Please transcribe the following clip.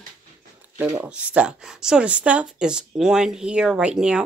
Little stuff. So the stuff is on here right now.